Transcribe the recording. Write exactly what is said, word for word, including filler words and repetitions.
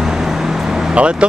Ale to